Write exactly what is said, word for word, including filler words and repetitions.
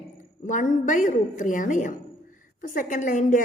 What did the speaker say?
One by root three ആണ് M. അപ്പോൾ second ലൈനിന്റെ.